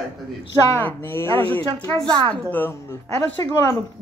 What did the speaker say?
Já, ela já tinha casado. Estudando. Ela chegou lá no.